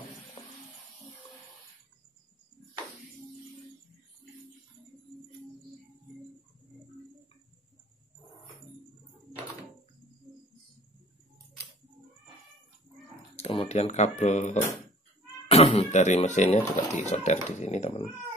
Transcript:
Kemudian kabel dari mesinnya juga disolder di sini teman.